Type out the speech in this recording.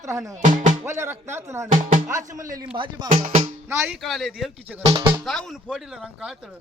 राहणं वल्या रक्तात राहणं असे म्हणले लिंबाजी बाबा. नाही कळाले देवकीचे घर जाऊन फोडील रंकाळ तळ.